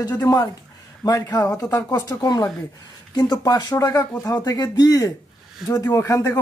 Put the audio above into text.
যদি মার খায় হয়তো তার কষ্ট কম লাগবে, কিন্তু 500 টাকা কোথাও থেকে দিয়ে যদি ওখান থেকে।